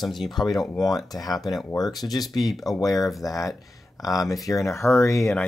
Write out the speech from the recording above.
Something you probably don't want to happen at work, so just be aware of that. If you're in a hurry, and I